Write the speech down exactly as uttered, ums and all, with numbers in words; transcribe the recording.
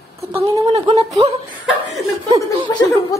Putangin na mo, nagunat mo. Nagpatunog pa siya ng.